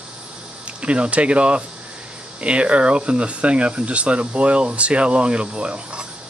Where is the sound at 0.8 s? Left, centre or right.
Right.